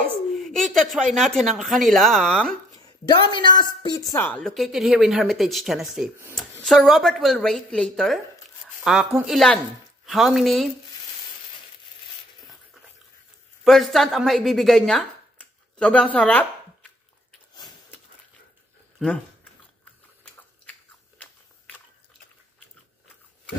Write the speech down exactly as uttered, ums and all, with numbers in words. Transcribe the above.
Ita-try natin ang kanilang Domino's Pizza located here in Hermitage, Tennessee. So Robert will rate later uh, kung ilan, how many percent ang maibibigay niya. Sobrang sarap. No.